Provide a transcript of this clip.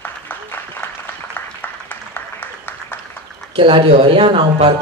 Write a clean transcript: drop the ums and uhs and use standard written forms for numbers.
Chelariu Oriana, un